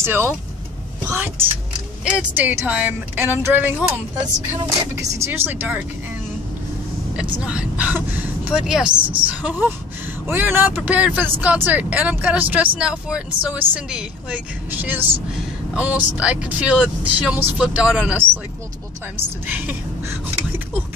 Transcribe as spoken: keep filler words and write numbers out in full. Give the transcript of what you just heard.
Still? What? It's daytime and I'm driving home. That's kind of weird because it's usually dark and it's not. But yes, so we are not prepared for this concert and I'm kind of stressing out for it, and so is Cindy. Like, she's almost, I could feel it, she almost flipped out on us like multiple times today. I'm like, oh.